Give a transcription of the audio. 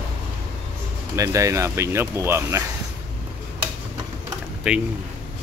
Lên đây là bình nước bù ẩm này. Tinh.